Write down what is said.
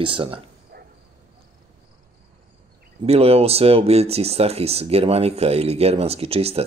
Bilo je ovo sve o biljci Stachys germanica ili germanski čistac.